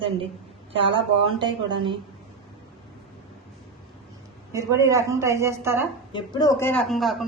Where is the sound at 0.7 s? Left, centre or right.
Centre.